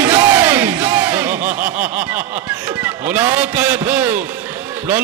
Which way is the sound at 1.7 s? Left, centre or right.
Centre.